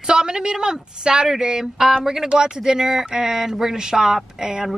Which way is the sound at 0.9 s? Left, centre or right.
Right.